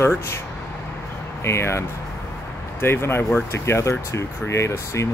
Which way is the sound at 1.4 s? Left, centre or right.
Left.